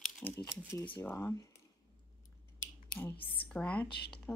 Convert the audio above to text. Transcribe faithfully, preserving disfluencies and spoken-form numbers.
Maybe confuse you all. I scratched the